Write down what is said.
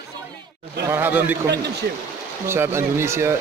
مرحبا بكم شعب اندونيسيا.